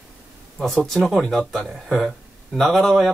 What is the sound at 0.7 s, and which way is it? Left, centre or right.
Speech, centre.